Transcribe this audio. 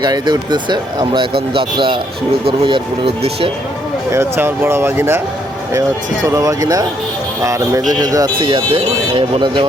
গাড়িতে উঠতেছে। আমরা এখন যাত্রা শুরু করবো এয়ারপোর্টের উদ্দেশ্যে। এ হচ্ছে আমার বড় বাগিনা, এ হচ্ছে ছোটো বাগিনা, আর মেজে সেজে আছে ইয়াতে, এ বোনের জামাই।